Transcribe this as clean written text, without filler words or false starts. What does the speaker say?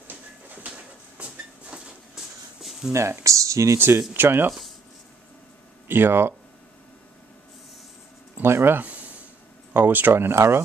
Next, you need to join up your light ray, always drawing an arrow.